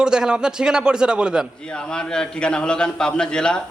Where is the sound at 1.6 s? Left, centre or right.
Centre.